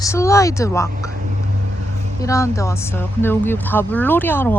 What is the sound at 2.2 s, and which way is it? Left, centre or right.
Speech, centre.